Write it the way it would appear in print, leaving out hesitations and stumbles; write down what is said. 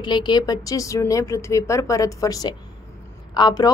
એટલે કે 25 જૂને પૃથ્વી પર પરત ફરશે. આ